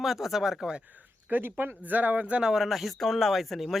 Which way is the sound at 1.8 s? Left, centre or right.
Right.